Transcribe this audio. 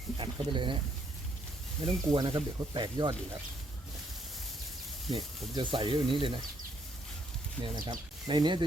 อัดเข้าไปเลยนะ ไม่ต้องกลัวนะครับ เดี๋ยวเขาแตกยอดอยู่แล้ว นี่ผมจะใส่ไว้นี้เลยนะ เนี่ยนะครับ ในนี้จะ